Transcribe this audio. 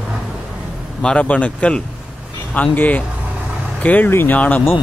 மரபணுக்கள் அங்கே கேள்வி ஞானமும்.